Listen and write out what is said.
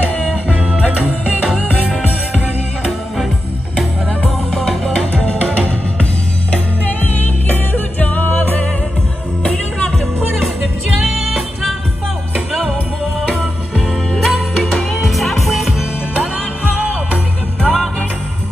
Thank you, darling. We don't have to put it with the Gentile folks no more. Let's begin that with the love I call, think of.